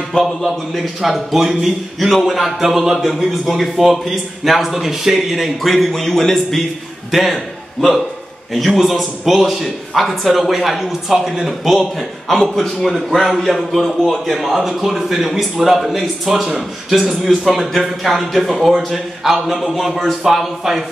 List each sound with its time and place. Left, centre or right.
0.1 s a man's voice: centre
1.0 s a man's voice: centre
7.1 s a man's voice: centre
8.5 s a man's voice: centre
17.6 s a man's voice: centre